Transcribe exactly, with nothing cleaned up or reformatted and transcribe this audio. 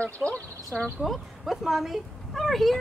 Circle, circle with mommy over here.